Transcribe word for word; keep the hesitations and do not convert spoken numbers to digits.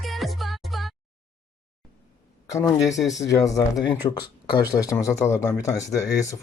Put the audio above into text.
Canon G serisi cihazlarda en çok karşılaştığımız hatalardan bir tanesi de E sıfır.